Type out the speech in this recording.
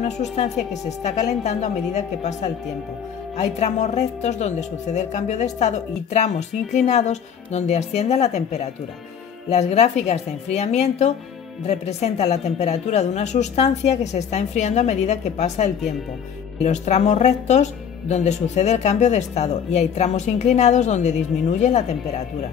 Una sustancia que se está calentando a medida que pasa el tiempo. Hay tramos rectos donde sucede el cambio de estado y tramos inclinados donde asciende la temperatura. Las gráficas de enfriamiento representan la temperatura de una sustancia que se está enfriando a medida que pasa el tiempo. Los tramos rectos donde sucede el cambio de estado y hay tramos inclinados donde disminuye la temperatura.